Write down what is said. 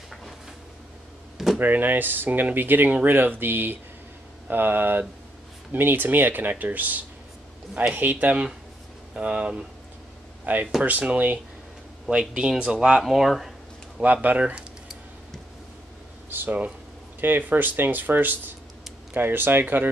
Very nice. I'm going to be getting rid of the mini Tamiya connectors. I hate them. I personally like Dean's a lot more, a lot better. So, okay, first things first, got your side cutter.